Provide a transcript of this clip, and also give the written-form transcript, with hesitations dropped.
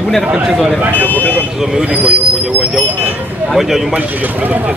Katika mchezo wa leo. Tumepoteza michezo miwili kwenye uwanja huu. Uwanja wa nyumbani tujapoteza mchezo.